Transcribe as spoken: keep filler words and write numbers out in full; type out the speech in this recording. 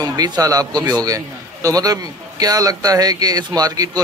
बीस साल आपको भी हो गए, तो मतलब क्या लगता है कि इस मार्केट को?